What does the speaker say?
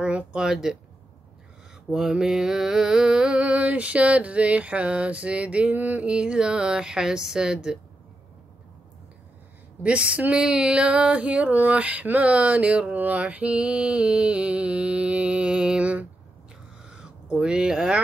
عقد ومن شر حاسد إذا حسد. بسم الله الرحمن الرحيم. قل.